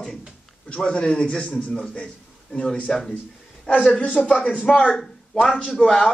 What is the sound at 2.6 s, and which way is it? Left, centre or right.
Speech, centre.